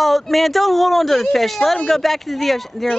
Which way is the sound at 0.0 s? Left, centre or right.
Centre.